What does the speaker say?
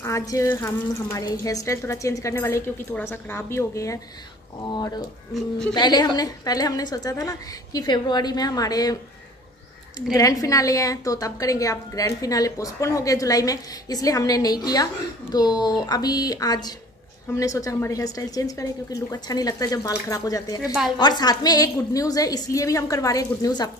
आज हम हमारे हेयर स्टाइल थोड़ा चेंज करने वाले हैं क्योंकि थोड़ा सा ख़राब भी हो गया है। और पहले हमने सोचा था ना कि फरवरी में हमारे ग्रैंड फिनाले हैं तो तब करेंगे। अब grand finale postpone हो गया जुलाई में, इसलिए हमने नहीं किया। तो अभी आज हमने सोचा हमारे hair style change करें क्योंकि लुक अच्छा नहीं लगता जब बाल ख़राब हो जाते हैं। और साथ में एक गुड न्यूज़ है, इसलिए भी हम करवा रहे हैं। Good news.